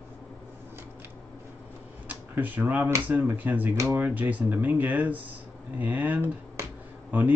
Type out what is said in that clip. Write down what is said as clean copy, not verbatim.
Christian Robinson, Mackenzie Gore, Jason Dominguez, and Oneil.